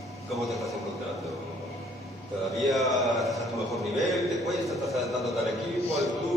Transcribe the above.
¿Cómo te estás encontrando? ¿Todavía estás a tu mejor nivel? ¿Te cuesta? ¿Estás adaptándote al equipo, al club?